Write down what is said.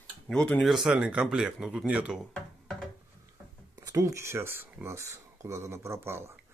И вот универсальный комплект, но тут нету втулки, сейчас у нас куда-то она пропала.